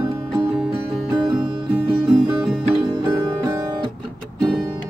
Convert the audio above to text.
(no speech)